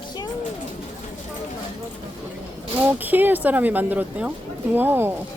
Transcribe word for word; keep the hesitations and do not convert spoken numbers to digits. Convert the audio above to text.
어, 키엘 사람이 만들었대요. 와.